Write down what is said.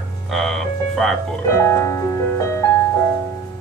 5 chord.